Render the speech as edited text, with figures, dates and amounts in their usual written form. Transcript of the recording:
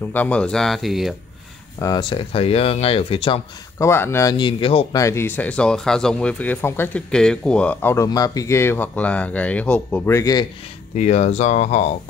Chúng ta mở ra thì sẽ thấy ngay ở phía trong. Các bạn nhìn cái hộp này thì sẽ khá giống với cái phong cách thiết kế của Audemars Piguet hoặc là cái hộp của Breguet. Thì do họ.